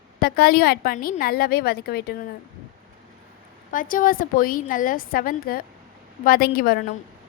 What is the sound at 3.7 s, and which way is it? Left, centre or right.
A woman's voice, left.